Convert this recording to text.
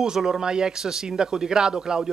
L'ormai ex sindaco di Grado Claudio